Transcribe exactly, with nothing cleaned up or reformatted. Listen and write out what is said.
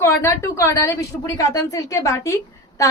Corner to কর্নারে বিষ্ণুপুরি কাতান সিল্কে batik.